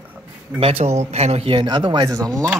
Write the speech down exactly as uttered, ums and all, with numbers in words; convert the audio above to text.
metal panel here, and otherwise there's a lot.